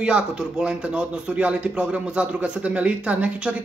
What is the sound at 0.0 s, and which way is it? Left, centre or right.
A man's voice, centre.